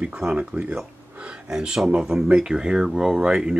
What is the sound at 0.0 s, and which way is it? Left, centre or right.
Speech, right.